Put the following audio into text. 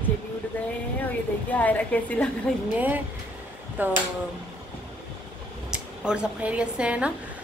भी उठ गए हैं और ये देखिए आयरा कैसी लग रही है। तो और सब खैरियत से है ना।